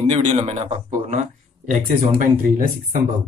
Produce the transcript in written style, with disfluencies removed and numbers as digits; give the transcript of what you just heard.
இந்த வீடியோ நம்ம என்ன பார்க்க போறோம்னா எக்ஸசைஸ் 1.3ல 6 சம் பார்க்க.